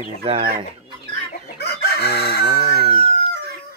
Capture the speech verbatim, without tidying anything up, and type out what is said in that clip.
Design.